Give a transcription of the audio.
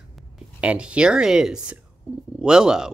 And here is Willow.